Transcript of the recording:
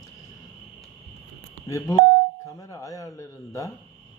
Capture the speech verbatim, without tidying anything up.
Ve bu kamera ayarlarında.